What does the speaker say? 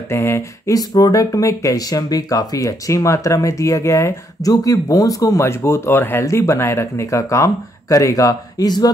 हैं। इस प्रोडक्ट में कैल्शियम भी काफ़ी अच्छी मात्रा में दिया गया है, जो कि बोन्स को मजबूत और हेल्दी बनाए रखने का काम करेगा। इस वक्त।